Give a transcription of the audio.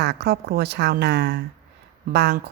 จากครอบครัวชาวนา บาง